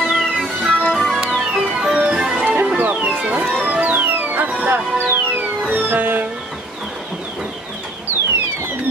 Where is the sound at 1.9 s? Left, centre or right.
Centre.